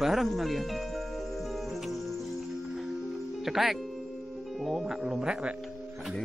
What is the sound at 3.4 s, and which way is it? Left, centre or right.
Speech, centre.